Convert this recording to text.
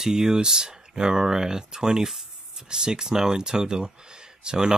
To use. There are 26 now in total, so enough.